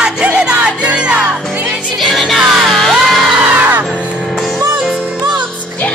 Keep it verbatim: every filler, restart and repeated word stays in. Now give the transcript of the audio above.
Dilina, Dilina, největší Dilina! Mock, mock!